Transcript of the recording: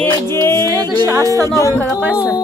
Следующая остановка деп коесуң.